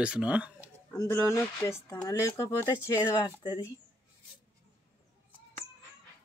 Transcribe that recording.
వేస్తున్నావా? అందులోనే ఉప్పు వేస్తాను, లేకపోతే చేదు పడుతుంది.